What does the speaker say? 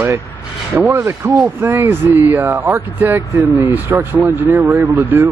And one of the cool things the architect and the structural engineer were able to do